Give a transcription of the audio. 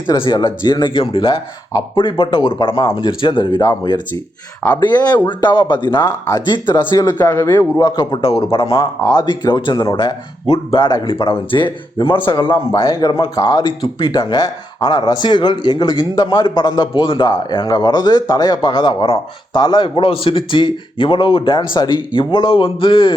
ரசிகர்களால் ஜீரணிக்கவே முடியல. அப்படிப்பட்ட ஒரு படமாக அமைஞ்சிருச்சு அந்த விடாமுயற்சி. அப்படியே உல்டாவாக பார்த்தீங்கன்னா அஜித் ரசிகர்களுக்காகவே உருவாக்கப்பட்ட ஒரு படமாக ஆதிக் ரவிச்சந்திரனோட good bad ugly படம் வந்துச்சு. விமர்சகர்கள்லாம் பயங்கரமாக காரி துப்பிட்டாங்க. ஆனால் ரசிகர்கள் எங்களுக்கு இந்த மாதிரி படம் தான் போதுண்டா, எங்கள் வர்றது தலையை பார்க்க தான் வரோம், தலை இவ்வளோ சிரித்து இவ்வளவு டான்ஸ் ஆடி இவ்வளோ வந்து